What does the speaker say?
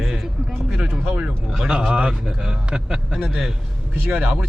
커피를 좀 사오려고 멀리 오신다 보니까 했는데 그 시간에 아무리.